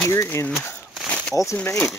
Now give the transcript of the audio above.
Here in Alton, Maine.